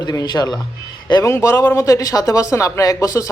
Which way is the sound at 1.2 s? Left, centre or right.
Left.